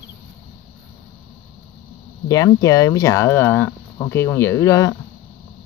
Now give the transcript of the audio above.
Dám chơi mới sợ à. Con kia con dữ đó.